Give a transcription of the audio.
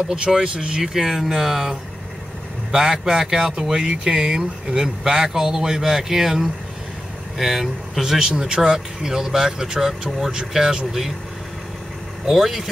Couple choices. You can back out the way you came and then back all the way back in and position the truck, you know, the back of the truck towards your casualty. Or you can